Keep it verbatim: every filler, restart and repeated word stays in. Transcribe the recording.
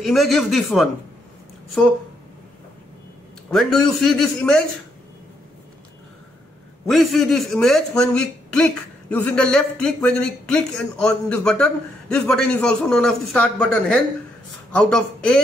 Image is this one. So when do you see this image? We see this image when we click using the left click. When we click on this button, this button is also known as the start button. Hence, out of A.